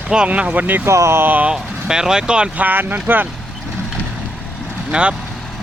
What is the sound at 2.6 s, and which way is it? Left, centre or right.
Speech, right.